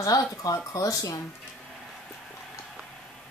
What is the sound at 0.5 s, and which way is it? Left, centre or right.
Speech, left.